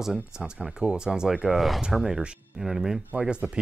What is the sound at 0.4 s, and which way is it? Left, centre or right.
Speech, centre.